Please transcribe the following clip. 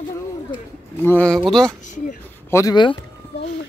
O da. Hadi be.